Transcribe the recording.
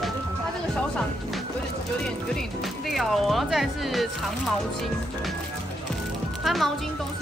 它这个小伞有点料哦，然后再来是长毛巾，它毛巾都是。